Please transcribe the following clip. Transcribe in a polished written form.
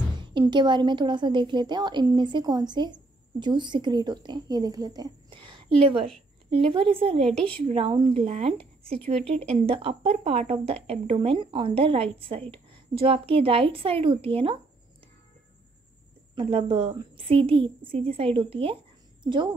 इनके बारे में थोड़ा सा देख लेते हैं और इनमें से कौन से जूस सिक्रीट होते हैं ये देख लेते हैं। Liver is a reddish brown gland situated in the upper part of the abdomen on the right side. जो आपकी राइट साइड होती है ना, मतलब सीधी सीधी साइड होती है जो,